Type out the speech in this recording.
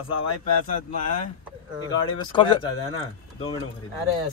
ऐसा भाई पैसा इतना है कि गाड़ी में स्क्रैच आ जाए ना, 2 मिनट में खरीद। अरे।